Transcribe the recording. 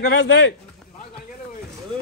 একটা ম্যাচ দে।